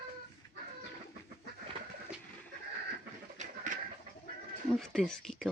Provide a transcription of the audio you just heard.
Ух ти, скільки.